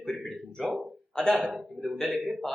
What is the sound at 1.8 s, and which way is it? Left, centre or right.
Speech, centre.